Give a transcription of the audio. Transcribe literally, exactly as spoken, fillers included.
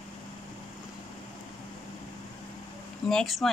Next one.